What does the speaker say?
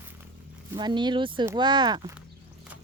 วันนี้รู้สึกว่า